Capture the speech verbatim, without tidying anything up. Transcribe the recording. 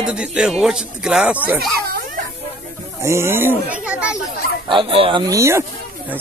De ter roxo de graça. É. A, a minha?